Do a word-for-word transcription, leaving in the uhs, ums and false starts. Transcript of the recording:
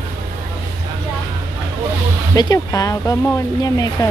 Bé cháu pháo có môn nhà mẹ.